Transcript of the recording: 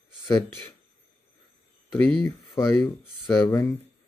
Set 3, 5, 7.